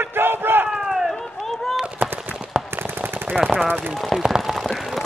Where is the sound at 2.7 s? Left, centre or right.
Right.